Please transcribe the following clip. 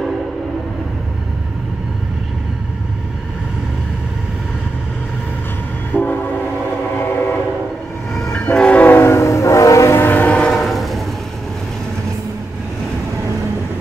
(no speech)